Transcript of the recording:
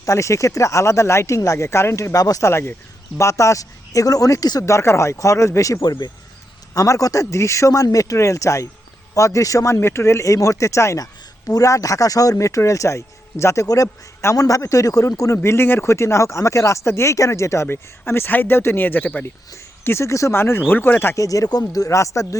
তাহলে সেক্ষেত্রে আলাদা লাইটিং লাগে, কারেন্টের ব্যবস্থা লাগে, বাতাস, এগুলো অনেক কিছু দরকার হয়, খরচ বেশি পড়বে। আমার কথা দৃশ্যমান মেট্রো রেল চাই, অদৃশ্যমান মেট্রো রেল এই মুহূর্তে চাই না। পুরা ঢাকা শহর মেট্রো রেল চাই, যাতে করে এমনভাবে তৈরি করুন কোনো বিল্ডিংয়ের ক্ষতি না হোক। আমাকে রাস্তা দিয়েই কেন যেতে হবে, আমি সাইড দিয়েও তো নিয়ে যেতে পারি। কিছু কিছু মানুষ ভুল করে থাকে, যেরকম রাস্তার দুই